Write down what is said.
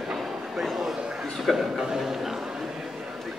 1週間でも考えて。